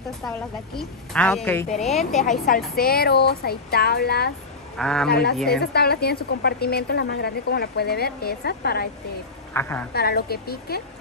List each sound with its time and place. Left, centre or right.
0.7 s a woman's voice: centre
2.4 s a woman's voice: left
4.7 s a woman's voice: centre
5.6 s a woman's voice: left
9.5 s a woman's voice: centre
9.9 s a woman's voice: left